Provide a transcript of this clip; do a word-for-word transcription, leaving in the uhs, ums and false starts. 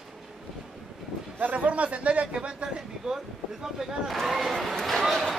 La reforma hacendaria que va a entrar en vigor les va a pegar a todos.